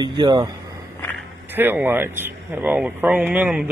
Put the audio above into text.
The tail lights have all the chrome in them.